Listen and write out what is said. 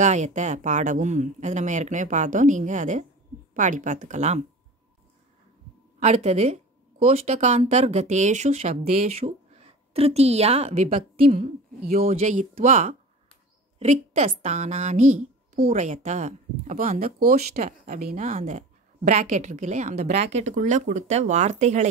காயத்தை பாடவும். அது நம்ம ஏற்கனவே பார்த்தோம், நீங்கள் அதை பாடி பார்த்துக்கலாம். அடுத்தது கோஷ்டகாந்தர்கதேஷு சப்தேஷு திருத்தீயா விபக்திம் யோஜயித்வா ரிக்தஸ்தானானி பூரயத. அப்போ அந்த கோஷ்ட அப்படின்னா அந்த பிராக்கெட் இருக்கு இல்லையா, அந்த பிராக்கெட்டுக்குள்ளே கொடுத்த வார்த்தைகளை.